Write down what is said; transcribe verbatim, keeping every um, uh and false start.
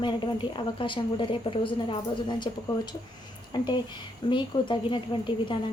అవకాశం కూడా రేపటి రోజున రాబోతుందని చెప్పుకోవచ్చు. అంటే మీకు తగినటువంటి విధానం.